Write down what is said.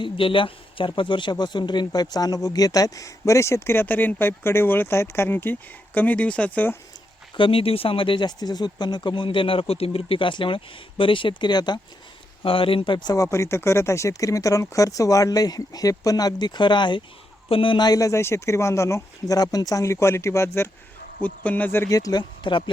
गेल्या 4-5 वर्षापासून रेन पाईपचा अनुभव घेत आहेत. बरेच शेतकरी आता रेन पाईपकडे वळत आहेत, कारण की कमी दिवसामध्ये जास्तीत जास्त उत्पन्न कमवून देणारं कोथिंबीर पीक असल्यामुळे बरेच शेतकरी आता रेन पाईपचा वापर इथं करत आहे. शेतकरी मित्रांनो, खर्च वाढलं आहे हे पण अगदी खरं आहे, पण नाईलाज आहे शेतकरी बांधवांनो, जर आपण चांगली क्वालिटी बाद जर उत्पन्न जर घेतलं तर आपल्या.